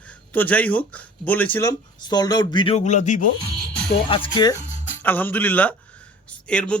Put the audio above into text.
তো যাই হোক, বলেছিলাম সল্ড আউট ভিডিওগুলো দিব, তো আজকে আলহামদুলিল্লাহ এর মধ্যে।